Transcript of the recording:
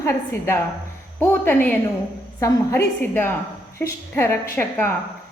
ಸಂಹರಿಸಿದ, ಪೂತನೆಯನ್ನು ಸಂಹರಿಸಿದ ಶಿಷ್ಟರಕ್ಷಕ.